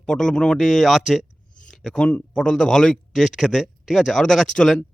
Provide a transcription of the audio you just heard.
পটল মোটামুটি আছে এখন, পটল তো ভালোই টেস্ট খেতে, ঠিক আছে। আরও দেখাচ্ছি, চলেন।